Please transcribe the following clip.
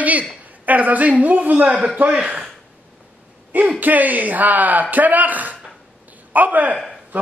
איד, ער איז אזוי מובלע בתוך עמקי הקרח, אבער.